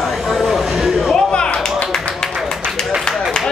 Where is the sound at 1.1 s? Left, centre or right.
Centre.